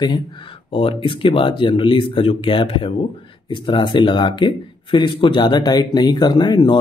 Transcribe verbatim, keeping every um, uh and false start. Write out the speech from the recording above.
हैं। और इसके बाद जनरली इसका जो कैप है वो इस तरह से लगा के फिर इसको ज़्यादा टाइट नहीं करना है।